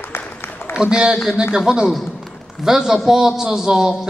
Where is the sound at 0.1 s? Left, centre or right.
Left.